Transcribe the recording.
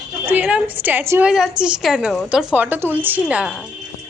তুই এরম স্ট্যাচু হয়ে যাচ্ছিস কেন? তোর ফটো তুলছি না।